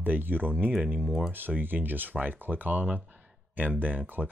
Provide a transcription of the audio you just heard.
that you don't need anymore. So you can just right click on it and then click